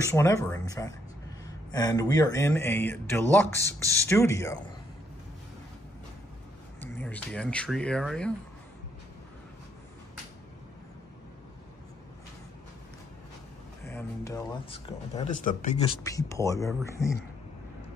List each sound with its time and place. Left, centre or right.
0.0 s speech: centre
6.8 s speech: centre
13.8 s speech: centre
15.2 s speech: left
16.0 s speech: centre